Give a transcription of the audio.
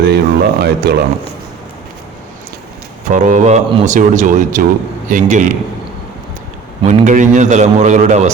വരെയുള്ള ആയത്തുകളാണ്. ഫറോവ മൂസയോട് ചോദിച്ചു, എങ്കിൽ മുൻകഴിഞ്ഞ തലമുറകളുടെ അവസ്ഥ